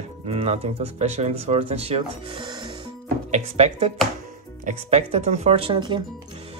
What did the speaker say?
Nothing too special in the Sword and Shield. Expected, unfortunately.